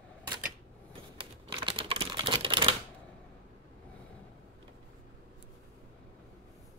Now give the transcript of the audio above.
(no speech)